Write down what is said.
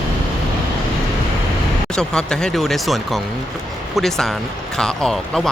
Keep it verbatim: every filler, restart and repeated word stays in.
ผู้ชมครับจะให้ดูในส่วนของผู้โดยสารขาออกระหว่าง